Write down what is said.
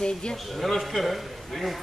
Sedia. Melo scherè, vegn.